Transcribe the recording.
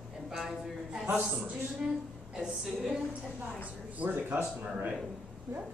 Advisors? As Customers. As student advisors. We're the customer, right? Yeah.